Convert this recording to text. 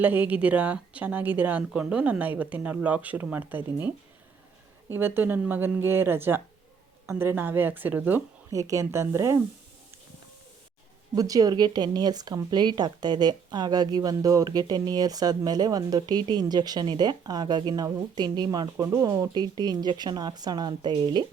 ಎಲ್ಲ ಹೇಗಿದ್ದೀರಾ? ಚೆನ್ನಾಗಿದ್ದೀರಾ ಅಂದ್ಕೊಂಡು ನನ್ನ ಇವತ್ತಿನ ವ್ಲಾಗ್ ಶುರು ಮಾಡ್ತಾಯಿದ್ದೀನಿ. ಇವತ್ತು ನನ್ನ ಮಗನಿಗೆ ರಜಾ, ಅಂದರೆ ನಾವೇ ಹಾಕ್ಸಿರೋದು. ಏಕೆ ಅಂತಂದರೆ ಬುಜ್ಜಿ ಅವ್ರಿಗೆ 10 ಇಯರ್ಸ್ ಕಂಪ್ಲೀಟ್ ಆಗ್ತಾಯಿದೆ. ಹಾಗಾಗಿ ಒಂದು ಅವ್ರಿಗೆ 10 ಇಯರ್ಸ್ ಆದಮೇಲೆ ಒಂದು TT injection ಇದೆ. ಹಾಗಾಗಿ ನಾವು ತಿಂಡಿ ಮಾಡಿಕೊಂಡು TT injection ಹಾಕ್ಸೋಣ ಅಂತ ಹೇಳಿ.